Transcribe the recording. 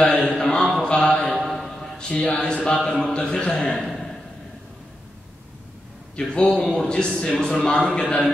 तमाम फुक़हा शिया इस बात पर मुत्तफ़िक़ हैं कि वो उमूर जिससे मुसलमानों के दरमियान।